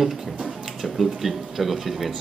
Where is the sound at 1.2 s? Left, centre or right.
Centre.